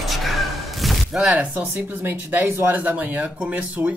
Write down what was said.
Galera, são simplesmente 10 horas da manhã, começou.